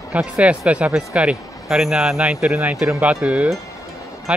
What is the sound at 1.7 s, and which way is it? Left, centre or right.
Speech, centre.